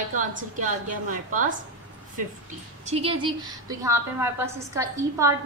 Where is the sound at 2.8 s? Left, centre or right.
Centre.